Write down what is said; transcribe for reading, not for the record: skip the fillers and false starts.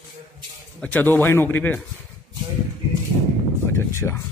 अच्छा, दो भाई नौकरी पे। अच्छा।